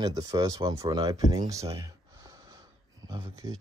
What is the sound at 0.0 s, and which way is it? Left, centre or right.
Speech, centre.